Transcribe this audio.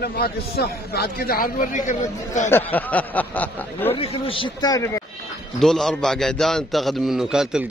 معاك الصح، بعد كده حنوريك الرد الثاني، نوريك الوش الثاني. دول أربع قعدان تاخذ من وكالة.